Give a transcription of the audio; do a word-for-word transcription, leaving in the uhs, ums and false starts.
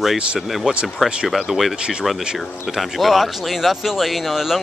Race, and, and what's impressed you about the way that she's run this year, the times you've been on her? Well, actually, in that field, you know, the long